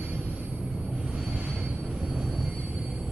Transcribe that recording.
(no speech)